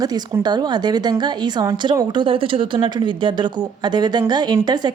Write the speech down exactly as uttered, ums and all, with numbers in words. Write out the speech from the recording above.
తీసుకుంటారు. అదేవిధంగా ఈ సంవత్సరం ఒకటో తరగతి చదువుతున్నటువంటి విద్యార్థులకు, అదేవిధంగా ఇంటర్.